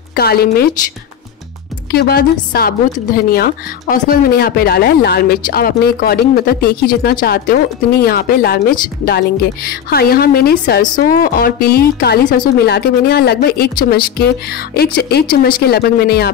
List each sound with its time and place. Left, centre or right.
0.1 s speech: left
1.9 s speech: left